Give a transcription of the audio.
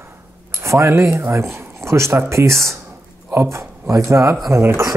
Finally, I push that piece up like that, and I'm going to